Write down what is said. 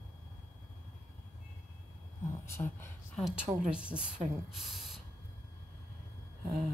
Right, so how tall is the Sphinx?